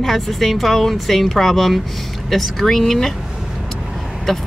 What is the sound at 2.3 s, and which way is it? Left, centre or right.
Music, centre.